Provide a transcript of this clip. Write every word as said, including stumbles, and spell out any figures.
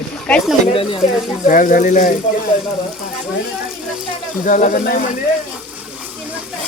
काहीच नाही. तयार झालेला आहे. शिजायला लागेल ना.